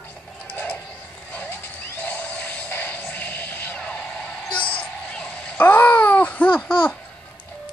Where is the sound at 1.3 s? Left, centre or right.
Left.